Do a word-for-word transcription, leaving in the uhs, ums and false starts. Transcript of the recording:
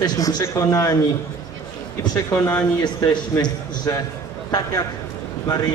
Jesteśmy przekonani i przekonani jesteśmy, że tak jak Maryja.